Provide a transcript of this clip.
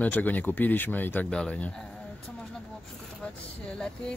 Czego nie kupiliśmy i tak dalej, nie? Co można było przygotować lepiej.